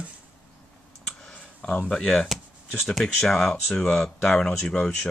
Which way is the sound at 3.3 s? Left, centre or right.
Centre.